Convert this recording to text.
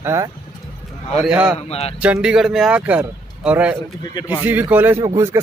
है? और यहाँ चंडीगढ़ में आकर और किसी भी कॉलेज में घुस के।